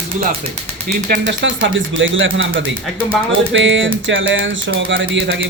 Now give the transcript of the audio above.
আছে, ইন্টারন্যাশনাল সার্ভিসগুলো, এগুলো এখন আমরা দিই। একদম বাংলাদেশে। ওপেন চ্যালেঞ্জ সহকারে দিয়ে থাকি।